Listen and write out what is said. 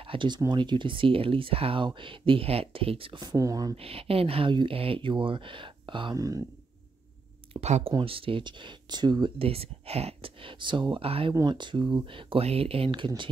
I just wanted you to see at least how the hat takes form and how you add your popcorn stitch to this hat. So I want to go ahead and continue.